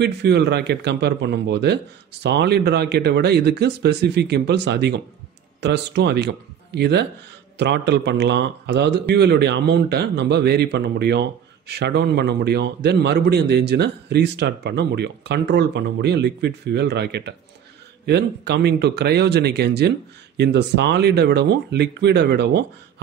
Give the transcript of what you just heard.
Liquid fuel rocket compare பண்ணும்போது solid ராக்கெட்டை விட இதுக்கு ஸ்பெசிஃபிக் இம்பல்ஸ் அதிகம், த்ரஸ்ட்டும் அதிகம். இதை த்ராட்டல் பண்ணலாம், அதாவது ஃபியூவலுடைய அமௌண்ட்டை நம்ம வேரி பண்ண முடியும், ஷட் டவுன் பண்ண முடியும், தென் மறுபடியும் அந்த என்ஜினை ரீஸ்டார்ட் பண்ண முடியும், கண்ட்ரோல் பண்ண முடியும் லிக்விட் ஃபியூவல் ராக்கெட்டை. Then coming to cryogenic engine, இந்த சாலிடை விடவும் லிக்விடை விடவும்